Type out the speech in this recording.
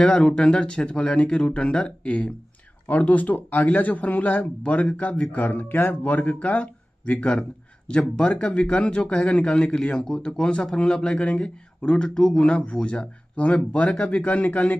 Root under क्षेत्रफल यानी कि रूट अंडर ए। और दोस्तों अगला जो फॉर्मूला है वर्ग का विकर्ण, क्या है? वर्ग का विकर्ण। जब वर्ग का विकर्ण जो कहेगा निकालने के लिए हमको, तो कौन सा फार्मूला अप्लाई करेंगे? √2 गुना भुजा। तो हमें वर्ग का विकर्ण निकालने।